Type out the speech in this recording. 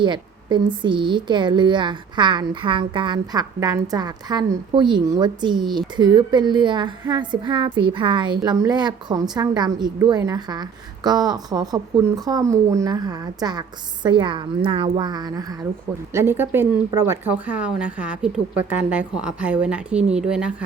ยรติเป็นสีแก่เรือผ่านทางการผลักดันจากท่านผู้หญิงวจี ถือเป็นเรือ 55 ฝีพายลำแรกของช่างดำอีกด้วยนะคะ ก็ขอขอบคุณข้อมูลนะคะ จากสยามนาวานะคะทุกคน และนี่ก็เป็นประวัติคร่าวๆนะคะ ผิดถูกประการใดขออภัยไว้ณที่นี้ด้วยนะคะ